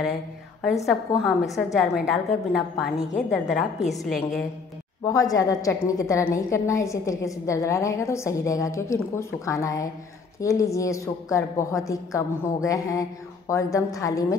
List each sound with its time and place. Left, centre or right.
0.0 s a woman's voice: centre
1.1 s a woman's voice: centre
1.5 s a woman's voice: centre
5.0 s a woman's voice: centre